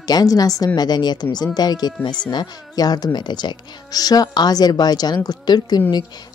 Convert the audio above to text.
Gənc nəslin mədəniyyətimizin dərk etməsinə yardım edəcək. Şuşa Azərbaycanın 44 günlük.